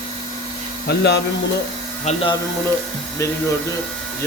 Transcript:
Halil abim bunu beni gördü.